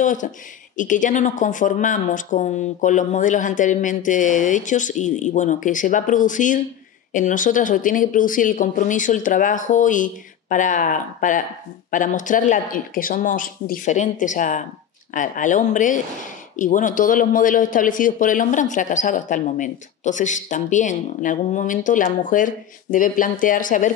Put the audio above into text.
Y que ya no nos conformamos con los modelos anteriormente hechos y bueno, que se va a producir en nosotras o tiene que producir el compromiso, el trabajo y para mostrar que somos diferentes al hombre. Y bueno, todos los modelos establecidos por el hombre han fracasado hasta el momento. Entonces también en algún momento la mujer debe plantearse a ver